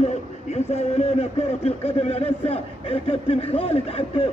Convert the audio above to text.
يزاولون كرة القدم. لا ننسى الكابتن خالد عبده.